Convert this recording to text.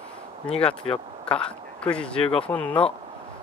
2月4日9時15分の。